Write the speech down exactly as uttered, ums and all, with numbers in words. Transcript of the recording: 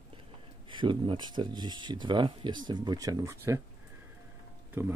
Siódma czterdzieści dwa, jestem w Bocianówce. Tu mam.